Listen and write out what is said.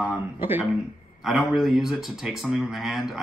Okay. I mean, I don't really use it to take something from the hand.